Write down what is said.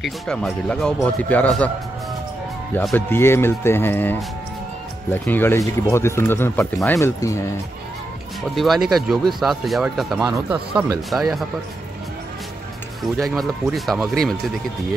छोटा मार्केट लगा हुआ बहुत ही प्यारा सा, यहाँ पे दिए मिलते हैं, लक्ष्मी गणेश जी की बहुत ही सुंदर सुंदर प्रतिमाएं मिलती हैं और दिवाली का जो भी साज सजावट का सामान होता है सब मिलता है यहाँ पर। पूजा की मतलब पूरी सामग्री मिलती है। देखिए दिए।